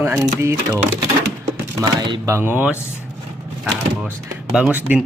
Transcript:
Andito, may bangos. Tapos, bangos din.